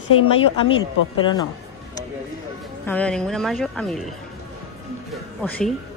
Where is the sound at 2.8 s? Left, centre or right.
Centre.